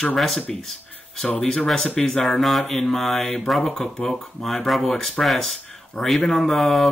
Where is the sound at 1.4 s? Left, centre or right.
Left.